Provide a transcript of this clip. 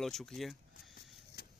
हो चुकी है।